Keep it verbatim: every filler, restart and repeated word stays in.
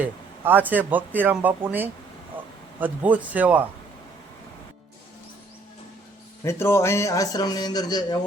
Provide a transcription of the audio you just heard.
આ છે ભક્તિરામ બાપુની અદ્ભુત સેવા. મિત્રો, અહીં આશ્રમની અંદર જે.